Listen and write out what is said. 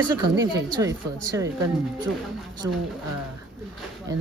是肯定翡翠，翡翠跟珠。